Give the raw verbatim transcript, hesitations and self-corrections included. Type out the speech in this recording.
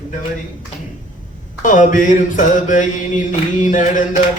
இந்த வரி. மாபெரும் சபையினில் நீ நடந்த.